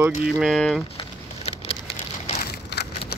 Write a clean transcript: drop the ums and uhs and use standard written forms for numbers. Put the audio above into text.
Boogeyman.